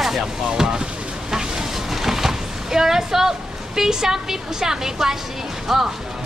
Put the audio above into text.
两包啊。来，有人说冰箱冰不下没关系哦。